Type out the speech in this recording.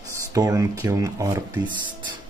Storm Kiln Artist.